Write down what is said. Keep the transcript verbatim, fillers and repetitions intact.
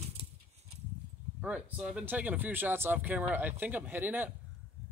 All right, so I've been taking a few shots off camera. I think I'm hitting it.